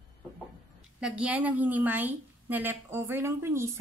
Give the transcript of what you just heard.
Lagyan ng hinimay na leftover longganisa.